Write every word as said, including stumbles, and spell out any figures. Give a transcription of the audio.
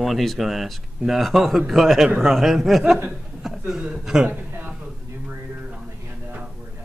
One he's gonna ask. No, go ahead, Brian. So the, the second half of the numerator on the handout where it